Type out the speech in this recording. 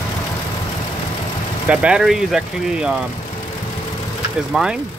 That battery is actually is mine.